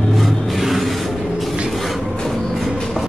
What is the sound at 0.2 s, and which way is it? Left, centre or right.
Music, centre.